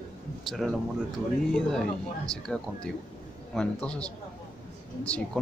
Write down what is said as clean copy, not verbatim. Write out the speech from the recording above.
Será el amor de tu vida y se queda contigo. Bueno, entonces, si